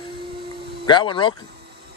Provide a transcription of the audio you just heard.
Grab one, Rook.